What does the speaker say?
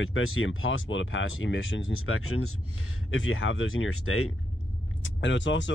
It's basically impossible to pass emissions inspections if you have those in your state. And it's also